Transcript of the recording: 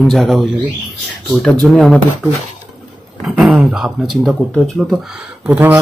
জায়গা হয়ে যাবে। তো ওইটার জন্যই আমাকে একটু ভাবনা চিন্তা করতে হচ্ছিলো। তো প্রথমে।